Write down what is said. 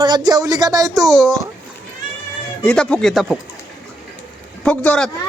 जेवली का नाही तू? इथं फुक, इथं फुक, फुक जोरात.